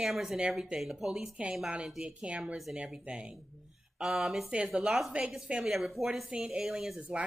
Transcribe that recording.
Cameras and everything. The police came out and did cameras and everything. It says the Las Vegas family that reported seeing aliens is locked.